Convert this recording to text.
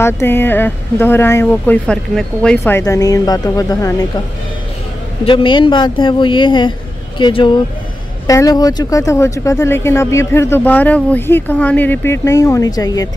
बातें दोहराएं, वो कोई फ़र्क नहीं, कोई फ़ायदा नहीं इन बातों को दोहराने का। जो मेन बात है वो ये है कि जो पहले हो चुका था हो चुका था, लेकिन अब ये फिर दोबारा वही कहानी रिपीट नहीं होनी चाहिए थी।